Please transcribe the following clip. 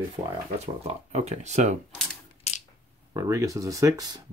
Fly out. That's what I thought. Okay, so Rodriguez is a 6.